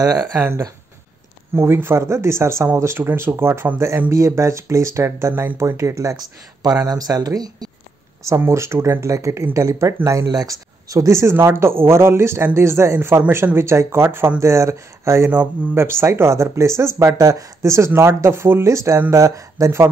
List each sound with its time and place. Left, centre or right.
1.5 s speech: right
2.0 s speech: right
3.0 s speech: right
6.6 s speech: right
8.4 s speech: right
9.0 s speech: right
10.0 s speech: right
11.1 s speech: right
14.4 s speech: right
19.1 s speech: right